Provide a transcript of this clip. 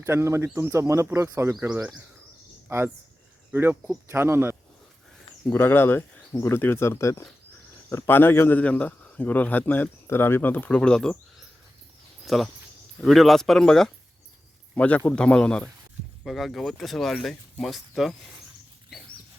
चॅनलमध्ये तुमचं मनपूर्वक स्वागत करत आहे. आज व्हिडिओ खूप छान होणार. गुराकडे आलो आहे, गुरु तिकडे चरत आहेत, तर पाण्यावर घेऊन जाते त्यांना. गुरु राहत नाहीत, तर आम्ही पण आता पुढे पुढे जातो. चला, व्हिडिओ लास्टपर्यंत बघा, मजा खूप धमाल होणार आहे. बघा, गवत कसं वाढलं आहे मस्त.